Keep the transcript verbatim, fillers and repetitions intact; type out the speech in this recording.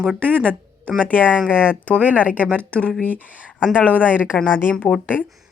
போட்டு இந்த நம்ம தேங்காய் துவையல் அரைக்கிற மாதிரி துருவி அந்த அளவு தான் இருக்கணும், அதையும் போட்டு.